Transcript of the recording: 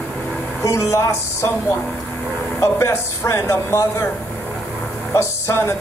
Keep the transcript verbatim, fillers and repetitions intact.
Who lost someone, a best friend, a mother, a son, a